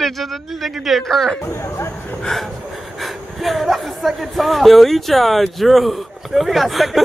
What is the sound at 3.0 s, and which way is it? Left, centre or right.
Speech, centre.